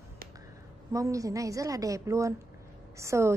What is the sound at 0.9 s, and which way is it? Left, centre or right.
A woman's voice, centre.